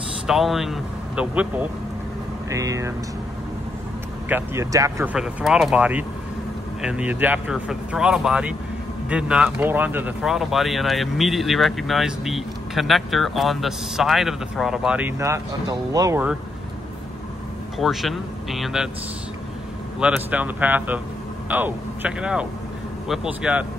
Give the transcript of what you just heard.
Installing the Whipple and got the adapter for the throttle body, and the adapter for the throttle body did not bolt onto the throttle body, and I immediately recognized the connector on the side of the throttle body, not on the lower portion, and that's led us down the path of, oh, check it out, Whipple's got